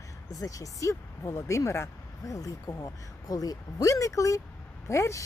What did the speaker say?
За часів Володимира Великого, коли виникли перші.